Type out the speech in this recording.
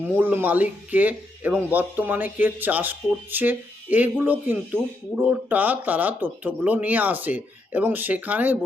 মূল মালিক কে এবং বর্তমানে কে চাষ করছে, এগুলো কিন্তু পুরোটা তারা তথ্যগুলো নিয়ে আসে এবং সেখানে।